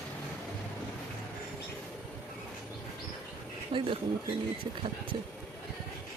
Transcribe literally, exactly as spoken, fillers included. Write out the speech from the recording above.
ওই দেখো মুখে নিয়েছে, খাচ্ছে।